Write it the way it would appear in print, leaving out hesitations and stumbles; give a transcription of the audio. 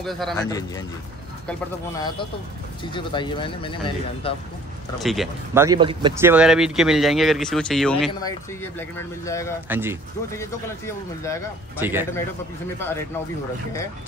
हो गया सारा। हाँ जी, हाँ जी, हाँ जी। कल परसों फोन आया था तो चीज़ें बताई है मैंने नहीं जानता आपको। ठीक है, बाकी बच्चे वगैरह भी इनके मिल जाएंगे अगर किसी को चाहिए होंगे। Black and white चाहिए, black and white मिल जाएगा। हाँ जी। जो चाहिए, जो कलर चाहिए वो मिल जाएगा। ठीक है। रेड पपी से मेरे पास रेड now भी हो रखे है।